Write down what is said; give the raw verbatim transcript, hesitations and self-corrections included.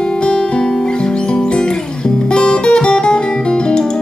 (no speech)